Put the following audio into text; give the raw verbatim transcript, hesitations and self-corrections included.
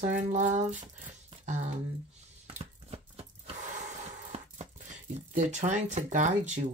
Love. Um, they're trying to guide you.